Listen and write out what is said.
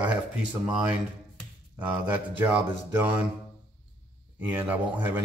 I have peace of mind that the job is done and I won't have any.